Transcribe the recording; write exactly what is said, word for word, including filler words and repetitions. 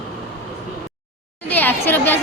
అక్షరాభ్యాస.